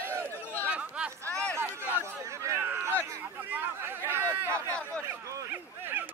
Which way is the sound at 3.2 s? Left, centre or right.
Right.